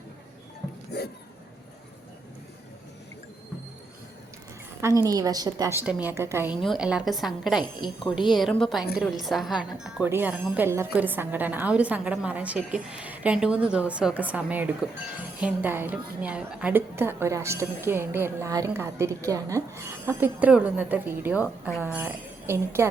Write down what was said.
അങ്ങനെ ഈ വർഷത്തെ അഷ്ടമിയൊക്കെ കഴിഞ്ഞു. എല്ലാവർക്കും സങ്കടമായി. ഈ കൊടിയേറുമ്പോൾ ഭയങ്കര ഉത്സാഹമാണ്, കൊടി ഇറങ്ങുമ്പോൾ എല്ലാവർക്കും ഒരു സങ്കടമാണ്. ആ ഒരു സങ്കടം മാറാൻ ശരിക്കും 2-3 ദിവസമൊക്കെ സമയമെടുക്കും. എന്തായാലും ഇനി അടുത്ത ഒരു അഷ്ടമിക്ക് വേണ്ടി എല്ലാവരും കാത്തിരിക്കുകയാണ്. അപ്പോൾ ഇത്രയേ ഉള്ളൂ ഇന്നത്തെ വീഡിയോ. എനിക്ക്.